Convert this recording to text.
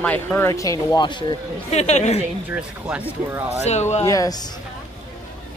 My hurricane washer. This is a dangerous quest we're on. So, Yes.